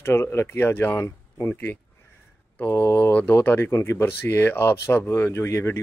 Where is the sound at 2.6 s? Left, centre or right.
Left.